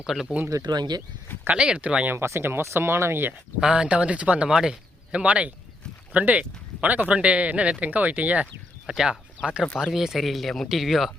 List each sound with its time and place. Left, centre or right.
0.0 s speech: centre
1.5 s speech: centre
2.1 s speech: right
3.6 s speech: centre
4.4 s speech: centre
5.2 s speech: right
8.9 s speech: centre